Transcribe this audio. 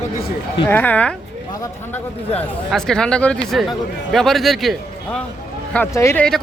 হ্যাঁ, আজকে ঠান্ডা করে দিছে ব্যাপারীদেরকে। আচ্ছা, এটা।